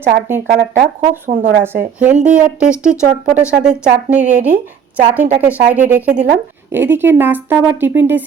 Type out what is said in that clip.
চাটনির কালারটা খুব সুন্দর আসে। হেলদি আর টেস্টি চটপটে স্বাদের চাটনি রেডি। চাটনিটাকে সাইডে রেখে দিলাম। এদিকে নাস্তা বা টিফিন।